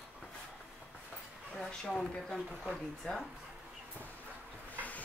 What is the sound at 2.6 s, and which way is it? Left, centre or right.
Speech, centre.